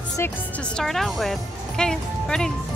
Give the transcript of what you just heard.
6 to start out with. Okay, ready?